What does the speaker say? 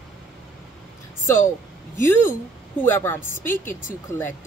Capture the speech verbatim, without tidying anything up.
So you, whoever I'm speaking to, collective,